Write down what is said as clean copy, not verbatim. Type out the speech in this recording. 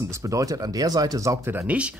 Das bedeutet, an der Seite saugt er da nicht.